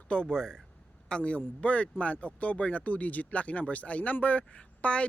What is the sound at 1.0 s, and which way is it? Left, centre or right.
A man's voice, left.